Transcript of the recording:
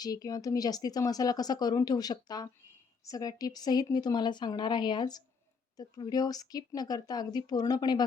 किंवा तुम्ही जास्तीचा मसाला कसा करून ठेवू शकता, सगळ्या टिप्ससहित मी तुम्हाला सांगणार आहे आज. तर व्हिडिओ स्किप न करता अगदी पूर्णपणे बघा.